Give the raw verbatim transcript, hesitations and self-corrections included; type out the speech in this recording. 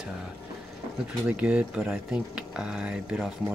Uh, looked really good, but I think I bit off more.